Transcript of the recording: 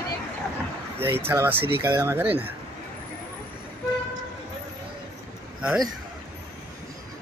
Y ahí está la Basílica de la Macarena. A ver.